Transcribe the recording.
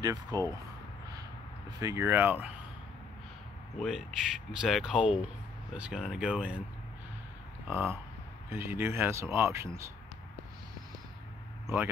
Difficult to figure out which exact hole that's going to go in, because you do have some options. But like